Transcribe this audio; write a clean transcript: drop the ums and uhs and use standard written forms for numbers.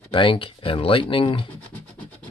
Bank and Lightning.